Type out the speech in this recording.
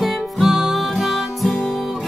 Dem Frager.